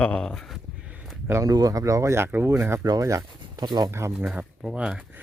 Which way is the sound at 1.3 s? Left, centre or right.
Right.